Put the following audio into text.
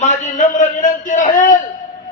माझी नम्र विनंती राहील.